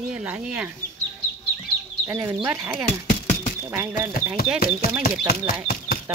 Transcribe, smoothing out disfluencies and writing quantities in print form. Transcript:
Lại nha. Tại này mình mới thả ra nè. Các bạn nên hạn chế đừng cho mấy vịt tụm lại.